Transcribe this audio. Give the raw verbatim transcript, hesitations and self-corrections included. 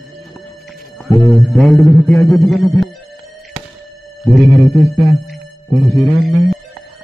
ଓ ବଲଟିକୁ ସେଠି ଆଗକୁ ଯିବା ନଥାଏ। ଘୁରି ମାରିବାକୁ ଚେଷ୍ଟା, କୌଣସି ରନ୍ ନାହିଁ।